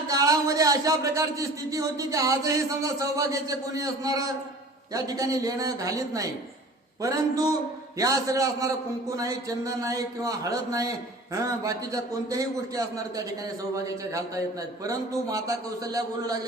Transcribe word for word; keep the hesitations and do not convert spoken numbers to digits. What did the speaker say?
काळामध्ये अशा प्रकारची स्थिती होती की आजही समजा सौभाग्याचे कोणी असणार त्या ठिकाणी लेणं घालीत नाही, परंतु या सगळं असणारं कुंकू नाही, चंदन नाही किंवा हळद नाही, हं बाकीच्या कोणत्याही गोष्टी असणार त्या ठिकाणी सौभाग्याच्या घालता येत नाहीत. परंतु माता कौशल्या बोलू लागली.